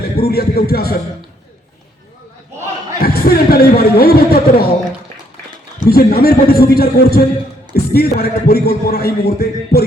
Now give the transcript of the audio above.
পুরুলিয়া থেকে উঠে আসেন। অ্যাক্সিডেন্টাল এইবারে অনবদ্য বল, নিজের নামের প্রতি সুবিচার করছেন। স্কিল একটা পরিকল্পনা এই মুহূর্তে।